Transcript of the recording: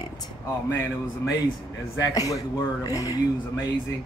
Oh man, it was amazing. That's exactly what the word I'm going to use, amazing.